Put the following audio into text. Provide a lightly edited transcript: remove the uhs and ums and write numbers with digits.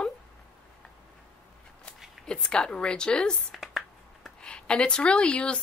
It's got ridges, and it's really used